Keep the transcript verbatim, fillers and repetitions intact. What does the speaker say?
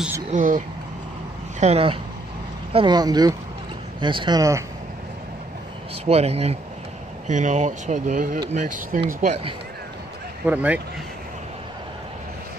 Uh, kind of have a Mountain Dew, and it's kind of sweating, and you know what sweat does, it makes things wet. What it make?